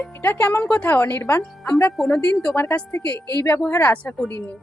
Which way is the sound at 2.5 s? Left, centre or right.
Left.